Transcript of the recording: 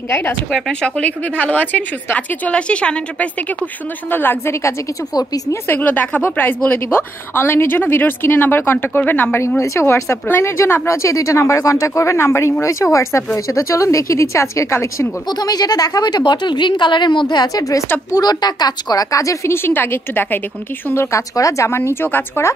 Guide. আশা করি আপনারা সকলেই খুবই ভালো আছেন, সুস্থ। আজকে চলে আসছি শান এন্টারপ্রাইজ থেকে খুব সুন্দর সুন্দর লাক্সারি কাজে কিছু ফোর পিস নিয়ে। সেগুলো দেখাবো, প্রাইস বলে দিব। অনলাইনের জন্য ভিডিওর স্ক্রিনে নাম্বারে কন্ট্যাক্ট করবেন, নাম্বার ইমো রয়েছে, হোয়াটসঅ্যাপ। অনলাইনের জন্য আপনারা হচ্ছে এই দুইটা নাম্বারে কন্ট্যাক্ট করবেন, নাম্বার ইমো রয়েছে, হোয়াটসঅ্যাপ রয়েছে। তো চলুন দেখিয়ে দিচ্ছি আজকের কালেকশনগুলো। প্রথমেই যেটা দেখাবো এটা বটল গ্রিন কালারের মধ্যে আছে। ড্রেসটা পুরোটা কাজ করা, কাজের ফিনিশিংটা আগে একটু দেখাই। দেখুন কি সুন্দর কাজ করা, জামার নিচেও কাজ করা।